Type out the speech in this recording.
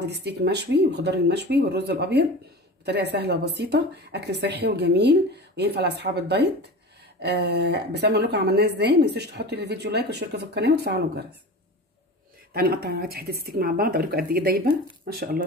الستيك مشوي والخضار المشوي والرز الأبيض بطريقة سهلة وبسيطة، اكل صحي وجميل وينفع لأصحاب الدايت. بس أنا أقول لكم عملناه إزاي. ما تنسوش تحطوا للفيديو like وتشتركوا في القناة وتفعلوا الجرس. تعالوا نقطع دلوقتي حتة ستيك مع بعض، اوريكم قد إيه دايبه ما شاء الله.